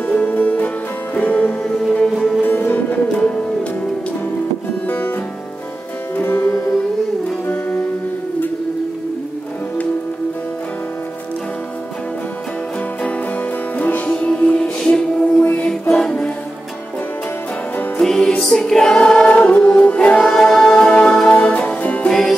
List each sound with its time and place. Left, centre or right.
0.0 s music: left
2.4 s music: left
4.8 s music: left
6.1 s music: left
13.7 s music: left
14.1 s music: left
18.0 s music: centre; by 22.1 s left